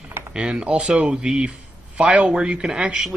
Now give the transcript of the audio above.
And also the file where you can actually